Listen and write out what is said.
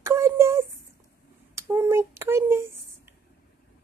Goodness. Oh my goodness.